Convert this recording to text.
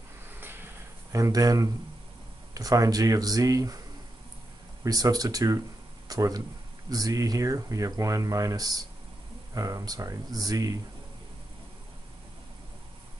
And then to find g of z, we substitute for the z here. We have 1 minus, z.